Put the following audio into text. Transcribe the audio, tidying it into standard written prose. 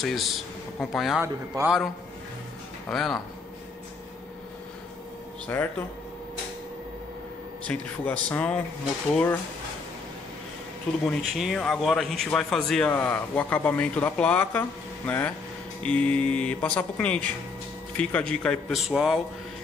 Vocês acompanharem o reparo. Tá vendo? Certo? Centrifugação, motor, tudo bonitinho. Agora a gente vai fazer o acabamento da placa, né? E passar pro cliente. Fica a dica aí pro pessoal.